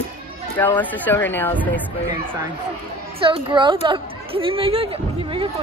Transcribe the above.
Girl wants to show her nails, basically. Gang sign. So growth up. Can you make a?